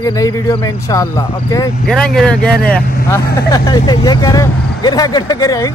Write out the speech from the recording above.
नई वीडियो में इंशाअल्लाह। ओके, गिरेंगे गिरे। ये कह रहे गिरे गिरे गिरे।